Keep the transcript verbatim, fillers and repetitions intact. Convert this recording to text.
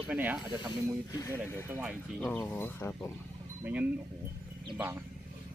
ไม่แน่ฮะอาจจะทำเป็นมูลนิธิหรืออะไรเดี๋ยวค่อยว่าอีกที อ๋อครับผม ไม่งั้นโอ้โหลำบากนะ